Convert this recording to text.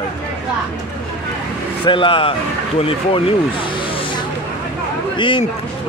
Sela 24 News. In.